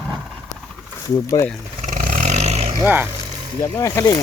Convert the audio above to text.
จูดบ่ได้ ว่าเหยียบไม่คันเร่ง